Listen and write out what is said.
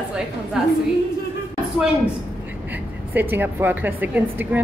That's why it comes out sweet. Swings! Setting up for our classic Instagram.